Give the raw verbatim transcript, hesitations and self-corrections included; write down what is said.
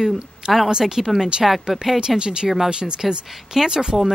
I don't want to say keep them in check, but pay attention to your emotions, 'cause Cancer full moon.